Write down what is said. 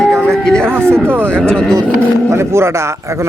Clear হচ্ছে তো এখনো দুধ মানে পুরাটা এখন।